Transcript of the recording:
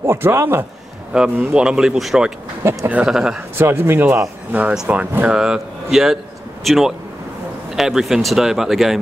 What drama! What an unbelievable strike. Sorry, I didn't mean to laugh. No, it's fine. Yeah, do you know what? Everything today about the game.